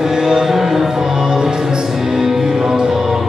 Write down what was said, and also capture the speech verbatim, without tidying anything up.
Eternal Fathers, and sing you don't.